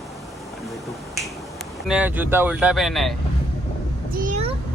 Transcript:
आणि भेटू. ने जूता उल्टा पहना है.